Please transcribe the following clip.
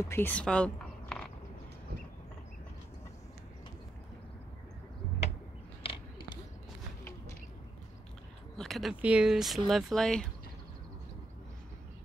Peaceful. Look at the views, lovely.